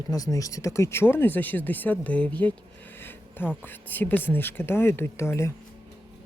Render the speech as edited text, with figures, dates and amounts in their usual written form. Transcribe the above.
На знижці. Такий чорний за 69. Так, ці без знижки, да, йдуть далі.